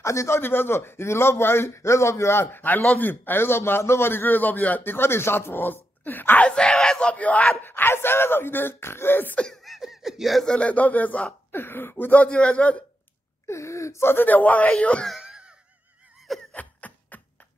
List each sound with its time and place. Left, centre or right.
0.0 s speech: left
0.4 s a man's voice: left
6.4 s crowd: centre
7.6 s a man's voice: left
9.4 s laughter: centre
10.4 s speech: centre
11.5 s a man's voice: left
12.1 s speech: left
13.5 s speech: left
14.1 s speech: left
14.7 s crowd: centre
15.0 s wail: centre
16.5 s a sound: left